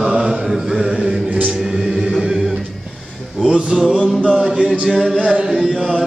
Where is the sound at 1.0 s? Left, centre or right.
Right.